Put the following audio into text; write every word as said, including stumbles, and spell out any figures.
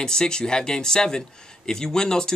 six, you have game seven. If you win those two